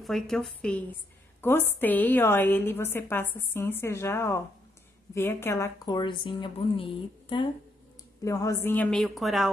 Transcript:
Foi que eu fiz. Gostei, ó, ele você passa assim, você já, ó, vê aquela corzinha bonita. Ele é um rosinha meio coral.